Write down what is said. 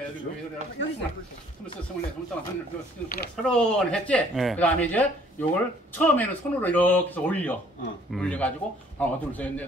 여기 23, 24, 25, 26, 30 했지? 네. 그 다음에 이제 요걸 처음에는 손으로 이렇게 해서 올려. 올려가지고 하나, 둘, 셋, 넷.